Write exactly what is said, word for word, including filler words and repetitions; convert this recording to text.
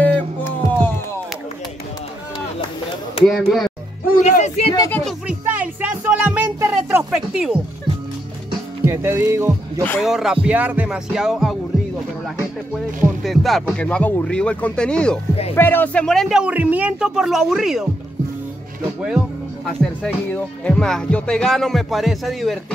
Tiempo. Bien, bien. ¿Qué se siente que tu freestyle sea solamente retrospectivo? ¿Qué te digo? Yo puedo rapear demasiado aburrido, pero la gente puede contestar porque no hago aburrido el contenido. Pero se mueren de aburrimiento por lo aburrido. Lo puedo hacer seguido. Es más, yo te gano, me parece divertido.